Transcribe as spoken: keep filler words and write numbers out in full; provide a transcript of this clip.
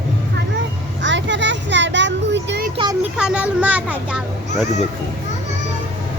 Arkadaşlar, ben bu videoyu kendi kanalıma atacağım. Hadi bakalım.